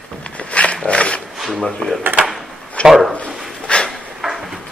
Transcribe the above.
That is pretty much it. Charter.